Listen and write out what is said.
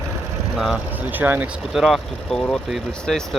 На звичайних скутерах тут повороти йдуть з цієї сторони.